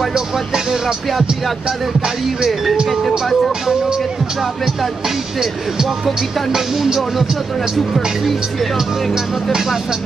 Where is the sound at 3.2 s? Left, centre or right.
Centre.